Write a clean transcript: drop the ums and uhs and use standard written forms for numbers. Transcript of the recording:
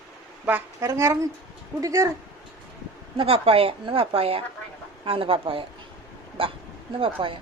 വാ, ഇറങ്ങ് ഇറങ്ങ്, കൂട്ടിക്കേറ്. ഇന്ന് പപ്പായ, ഇന്ന് പപ്പായ, ആ ഇന്ന് പപ്പായ, വാ, ഇന്ന് പപ്പായ.